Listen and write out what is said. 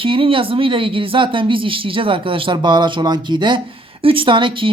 Ki'nin yazımı ile ilgili zaten biz işleyeceğiz arkadaşlar bağlaç olan ki'de. 3 tane ki.